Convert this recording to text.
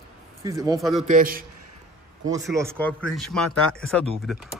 Vamos fazer o teste com o osciloscópio para a gente matar essa dúvida.